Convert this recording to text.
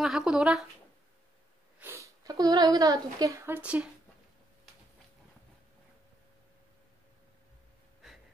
갖고 놀아. 갖고 놀아. 여기다 놔둘게. 옳지.